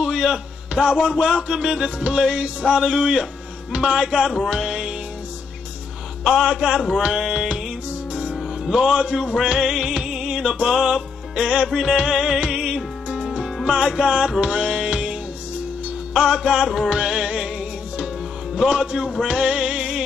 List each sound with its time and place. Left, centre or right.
0.0 s a sound: right
0.8 s music: right
6.2 s music: right
8.1 s music: right
8.6 s music: right
9.6 s music: right
19.2 s music: right